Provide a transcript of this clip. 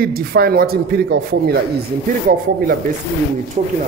Define what empirical formula is. Empirical formula, basically, we're talking